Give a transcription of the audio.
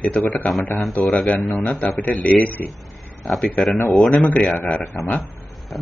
එතකොට කමටහන් තෝරාගන්න උනත් අපිට ලේසි. අපි කරන ඕනෑම ක්‍රියාකාරකමක්.